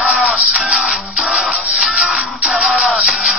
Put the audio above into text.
Juntos, juntos.